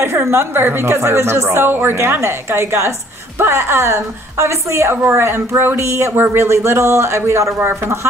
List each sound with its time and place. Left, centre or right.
0.0 s a woman's voice: right